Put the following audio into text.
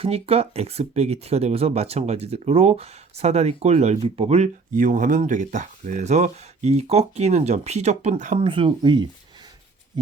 크니까 x 빼기 t가 되면서 마찬가지로 사다리꼴 넓이법을 이용하면 되겠다. 그래서 이 꺾이는 점 피적분 함수의